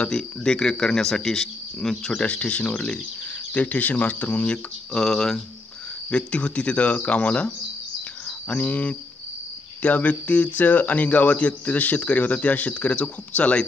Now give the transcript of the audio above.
ती देखरेख करण्यासाठी छोट्या स्टेशनवरले ते स्टेशन मास्तर म्हणून एक व्यक्ती होती तिथं कामाला. आणि त्या व्यक्तीचं आणि गावात एक तिथं शेतकरी होता, त्या शेतकऱ्याचं खूप चालायचं.